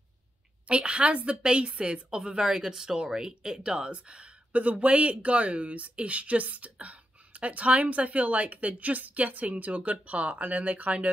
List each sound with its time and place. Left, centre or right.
0.7 s a woman's voice: right